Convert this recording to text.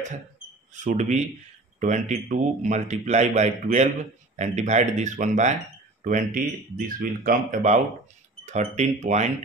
Should be 22 multiply by 12 and divide this one by 20. This will come about 13.